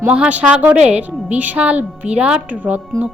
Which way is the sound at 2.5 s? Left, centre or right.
Right.